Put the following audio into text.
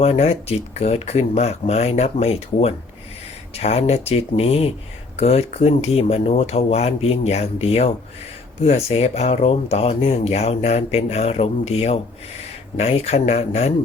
นะจิตเกิดขึ้นมากมายนับไม่ถ้วน ฌานจิตนี้เกิดขึ้นที่มโนทวารเพียงอย่างเดียว เพื่อเสพอารมณ์ต่อเนื่องยาวนานเป็นอารมณ์เดียว ในขณะนั้น